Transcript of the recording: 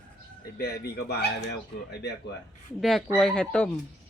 ไอ้แบ้วิ่งเข้าบ้านแล้วแบ้กลัวไอ้แบ้กลัว แบ้กลวยไข่ต้ม